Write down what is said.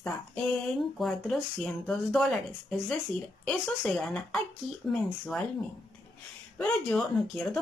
Está en $400, es decir, eso se gana aquí mensualmente. Pero yo no quiero.